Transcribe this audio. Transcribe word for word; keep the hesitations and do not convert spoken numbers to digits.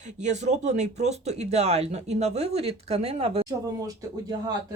Є зроблений просто ідеально. І на виворіт тканина, що ви можете одягати.